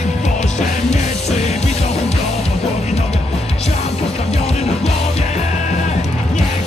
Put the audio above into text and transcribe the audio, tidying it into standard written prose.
Boże, mieć przybitą do podłogi nogę, świat postawiony na głowie. Niech